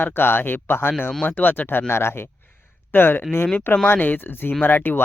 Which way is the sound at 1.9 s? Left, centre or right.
Left.